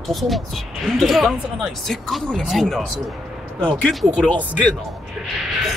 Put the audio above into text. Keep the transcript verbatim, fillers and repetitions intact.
塗装なんですよ。本当だ。段差がない。ステッカーとかじゃないんだ。そう。だから結構これ、あ、すげえなって。